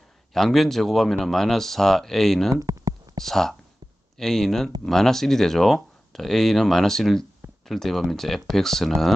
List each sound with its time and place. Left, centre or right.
0.3 s speech: centre
2.5 s a sound: right
3.3 s speech: centre